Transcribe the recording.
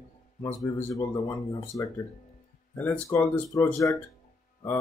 must be visible, the one you have selected. And let's call this project.